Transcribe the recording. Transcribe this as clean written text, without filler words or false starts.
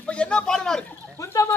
இப்ப என்ன பாடினாரு?